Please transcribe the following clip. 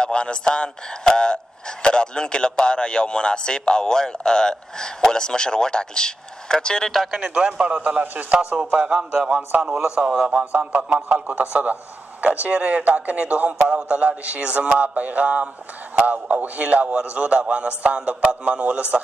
افغانستان د راتلونکي لپاره یو مناسب او وړ ولسمشر وټاکل شي. که چیرې ټاکنې دویم پړاو ته لاړ شي، ستاسو پیغام د افغانستان ولس او د افغانستان پتمن خلکو ته څه ده؟ که چیرې ټاکنې دوهم پړاو ته لاړې شي، زما پیغام او هیله او ارزو د افغانستان د پتمن ولس.